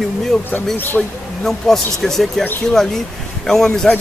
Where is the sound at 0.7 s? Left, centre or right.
Left.